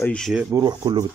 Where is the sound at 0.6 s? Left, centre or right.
Right.